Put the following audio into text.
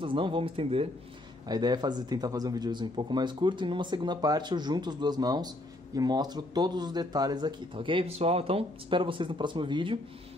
Não vou me estender. A ideia é tentar fazer um videozinho um pouco mais curto e numa segunda parte eu junto as duas mãos e mostro todos os detalhes aqui, tá ok, pessoal? Então, espero vocês no próximo vídeo.